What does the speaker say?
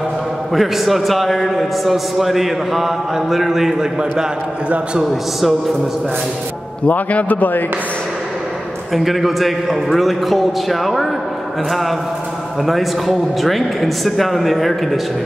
We are so tired, it's so sweaty and hot. I literally, like, my back is absolutely soaked from this bag. Locking up the bikes and gonna go take a really cold shower and have a nice cold drink and sit down in the air conditioning.